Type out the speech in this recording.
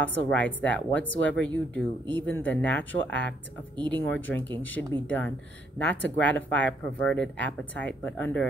Also writes that whatsoever you do, even the natural act of eating or drinking, should be done not to gratify a perverted appetite, but under